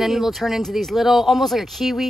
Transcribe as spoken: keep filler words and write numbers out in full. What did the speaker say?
Then we'll turn into these little, almost like a kiwi.